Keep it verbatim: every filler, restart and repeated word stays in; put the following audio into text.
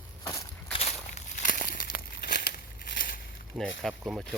นี่ครับคุณผู้ชม